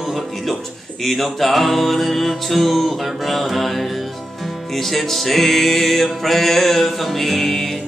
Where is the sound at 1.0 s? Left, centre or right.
Centre.